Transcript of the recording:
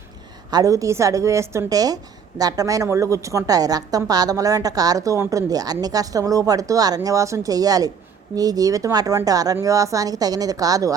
అడుగు తీసి అడుగు వేస్తుంటే దట్టమైన ముళ్ళు గుచ్చుకుంటాయి. రక్తం పాదముల వెంట కారుతూ ఉంటుంది. అన్ని కష్టములు పడుతూ అరణ్యవాసం చెయ్యాలి. నీ జీవితం అటువంటి అరణ్యవాసానికి తగినది కాదు.